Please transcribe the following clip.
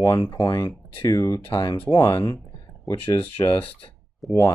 1.2 times 1, which is just 1.